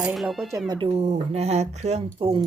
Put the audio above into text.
เราก็จะมาดูนะคะเครื่องปรุง